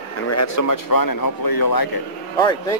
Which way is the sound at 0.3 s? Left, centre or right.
Left.